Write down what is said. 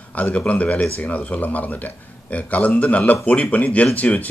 அதுக்கப்புறம் இந்த வேலையை செய்யணும். அதை சொல்ல மறந்துட்டேன். கலந்து நல்லா பொடி பண்ணி ஜெலிச்சு வச்சு.